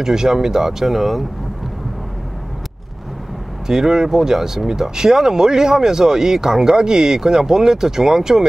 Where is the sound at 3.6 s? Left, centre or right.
Centre.